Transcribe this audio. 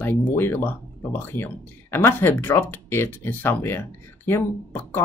លែងមួយរបស់ខ្ញុំ។ I must have dropped it in somewhere. ខ្ញុំប្រាកដ។